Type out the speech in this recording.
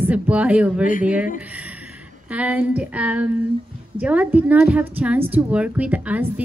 A boy over there. And Jawad did not have chance to work with us.